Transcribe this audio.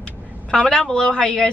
Comment down below how you guys